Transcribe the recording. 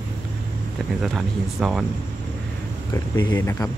จะเป็นสถานีหินซ้อน เกิดอุบัติเหตุนะครับ